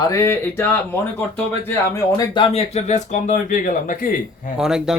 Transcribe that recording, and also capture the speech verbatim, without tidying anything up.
আরে এটা মনে করতে হবে যে আমি অনেক দামি একটা ড্রেস কম দামে পেয়ে গেলাম নাকি? অনেক দাম।